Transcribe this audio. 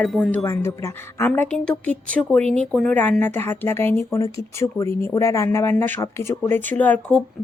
বন্ধু বান্ধবরা। আমরা কিন্তু কিচ্ছু করিনি, কোনো রান্নাতে হাত লাগাইনি, কোনো কিচ্ছু করিনি। ওরা রান্নাবান্না সব কিছু করেছিল আর খুব।